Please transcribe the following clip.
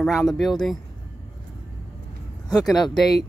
Around the building, hooking up date.